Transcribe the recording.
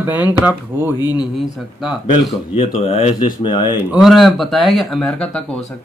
Bankrupt हो ही नहीं सकता। बिल्कुल, ये तो है, इस लिस्ट में आया ही नहीं। और बताया कि अमेरिका तक हो सकता।